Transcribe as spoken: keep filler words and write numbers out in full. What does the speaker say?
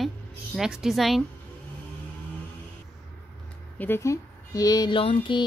Next design ये देखें, ये लॉन की।